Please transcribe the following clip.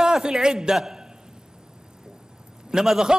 في العدة. إنما إذا.